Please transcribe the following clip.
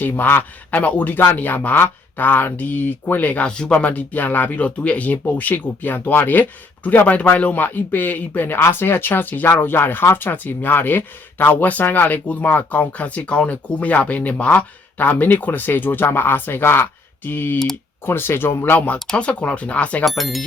ချိန်မှာအဲ့မှာ Odegaard နေရာမှာဒါဒီကွင်းလယ်ကဇူပါမန်ဒီပြန်လာပြီးတော့သူ့ရဲ့အရင်ပုံရှိတ်ကိုပြန်သွားတယ်ဒုတိယပိုင်းတစ်ပိုင်းလုံးမှာ Ipe နဲ့အာဆင်ရဲ့ chance တွေရတော့ရတယ် half chance တွေများတယ်ဒါ West Ham ကလည်းကိုသမားကောင်းခံစစ်ကောင်းတယ်ကိုမရဘဲနဲ့မှာဒါမိနစ်80ကျော်ကြာမှာအာဆင်ကဒီ80ကျော်လောက်မှာ69လောက်ထင်တယ်အာဆင်ကပန်ဒီ။